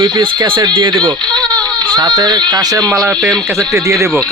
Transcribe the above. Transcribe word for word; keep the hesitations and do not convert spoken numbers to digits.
দুই piece cassette দিয়ে দিব, সাথে কাশেম মালার প্রেম ক্যাসেটটি দিয়ে দেবো।